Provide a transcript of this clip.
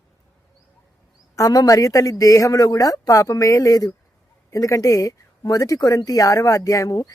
అమ్మ మరియ తల్లి దేహంలో కూడా పాపమే లేదు. ఎందుకంటే మొదటి కొరింథీ 6వ అధ్యాయము.